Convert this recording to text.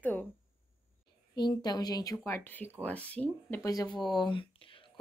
Então, gente, o quarto ficou assim. Depois eu vou